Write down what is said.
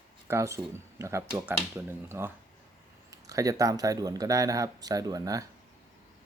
90 นะครับ ตัวกันตัวหนึ่งเนาะ ใครจะตามสายด่วนก็ได้นะครับ สายด่วนนะ